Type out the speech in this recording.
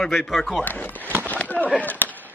Rollerblade parkour.